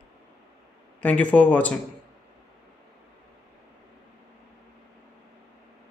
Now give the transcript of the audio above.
Thank you for watching.